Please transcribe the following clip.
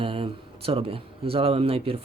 Co robię? Zalałem najpierw